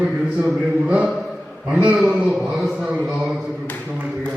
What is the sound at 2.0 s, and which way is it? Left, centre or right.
Speech, centre.